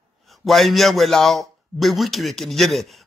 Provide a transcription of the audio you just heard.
Wa i miẹn wẹ la ọ, gbe week vbe eke ne I ye nẹ,